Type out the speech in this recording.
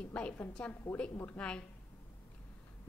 7% cố định một ngày.